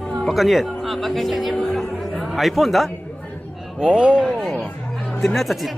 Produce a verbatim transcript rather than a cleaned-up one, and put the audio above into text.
Пока нет. А, пока нет. iPhone, да? О, тринадцать.